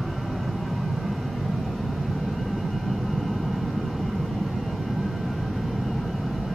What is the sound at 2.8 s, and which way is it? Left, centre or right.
Vehicle, centre.